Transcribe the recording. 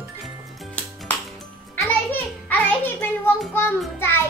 อะไรที่เป็นวงกลมใจ